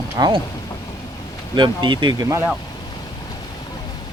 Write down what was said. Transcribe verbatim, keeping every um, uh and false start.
เอา เริ่มตีตื่นขึ้นมาแล้ว